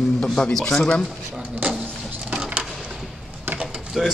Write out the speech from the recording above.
Bawi sprzęgłem. To jest.